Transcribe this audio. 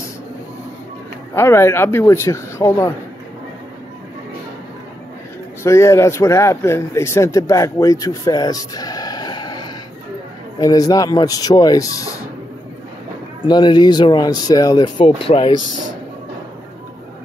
All right, I'll be with you. Hold on. So yeah, that's what happened. They sent it back way too fast. And there's not much choice. None of these are on sale. They're full price.